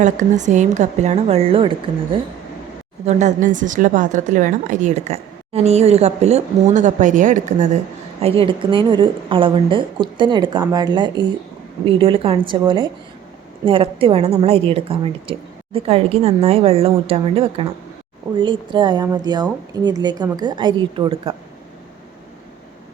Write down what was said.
അളക്കുന്ന സെയിം കപ്പിലാണ് വെള്ളം എടുക്കുന്നത്. അതുകൊണ്ട് അതിനനുസരിച്ചുള്ള പാത്രത്തിൽ വേണം അരി എടുക്കാൻ. ഞാൻ ഈ ഒരു കപ്പിൽ 3 കപ്പ് അരിയാണ് എടുക്കുന്നത്. അരി എടുക്കുന്നതിനൊരു അളവുണ്ട്. കുത്തനെ എടുക്കാൻ പാടില്ല. ഈ വീഡിയോയിൽ കാണിച്ച പോലെ നിരത്തി വേണം നമ്മൾ അരി എടുക്കാൻ വേണ്ടിയിട്ട്. ഇത് കഴുകി നന്നായി വെള്ളം ഊറ്റാൻ വേണ്ടി വെക്കണം. ഉള്ളി ഇത്ര ആയാൽ മതിയാവും. ഇനി ഇതിലേക്ക് നമുക്ക് അരി ഇട്ട് കൊടുക്കാം.